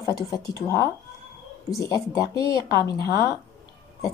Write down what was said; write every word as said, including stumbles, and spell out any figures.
تفتتها، جزيئات دقيقة منها.